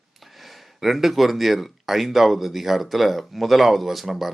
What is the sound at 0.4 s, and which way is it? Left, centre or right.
Speech, centre.